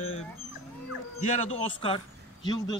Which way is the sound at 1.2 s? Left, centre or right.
Centre.